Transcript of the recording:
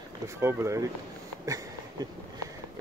Eine Frau beleidigt.